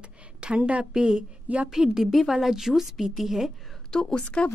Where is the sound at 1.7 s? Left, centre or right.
Centre.